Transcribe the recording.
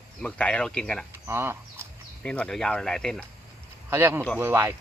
หมึกสายที่เรากินกันอ่ะ อ๋อ นี่หนวดยาวๆหลายๆเส้นอ่ะ เขาเรียกหมึกโวยวาย